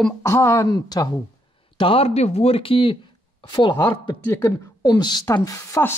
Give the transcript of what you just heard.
Om aan te hou. Daardie woordjie volhard beteken om standvastig.